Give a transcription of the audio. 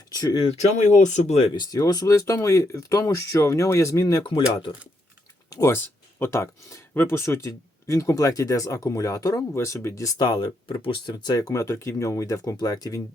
В чому його особливість? Його особливість в тому, що в ньому є змінний акумулятор. Ось, отак. Ви, по суті, він в комплекті йде з акумулятором. Ви собі дістали, припустимо, цей акумулятор, який в ньому йде в комплекті, він